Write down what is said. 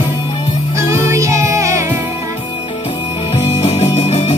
Ooh, yeah.